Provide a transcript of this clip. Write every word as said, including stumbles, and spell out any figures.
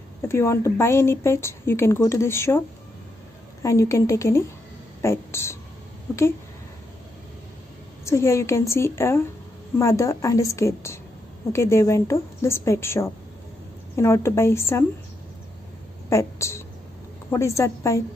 If you want to buy any pet, you can go to this shop and you can take any pet. Okay, so here you can see a mother and his kid. Okay, they went to this pet shop in order to buy some pet. What is that pet?